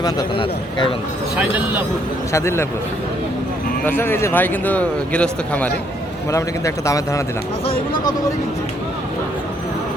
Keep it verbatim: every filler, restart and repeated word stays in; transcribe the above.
গাইবান্ধা থানা, গাইবান্ধা সাদিল্লাপুর। দর্শক, এই যে ভাই কিন্তু গৃহস্থ খামারি, মোটামুটি কিন্তু একটা দামের ধারণা দিলাম। আচ্ছা, এগুলো কত করে কিনছেন?